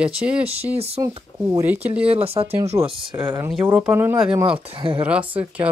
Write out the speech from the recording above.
De aceea și sunt cu urechile lăsate în jos. În Europa noi nu avem altă rasă, chiar.